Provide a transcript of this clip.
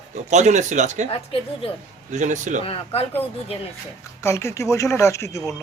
তো কজন এসেছিল আজকে? আজকে দুজন। দুজন এসেছিল। হ্যাঁ, কালকেও দুজন এসে। কালকে কি বলছিল আর আজকে কি বললো?